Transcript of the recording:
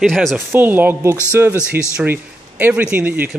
It has a full logbook, service history, everything that you can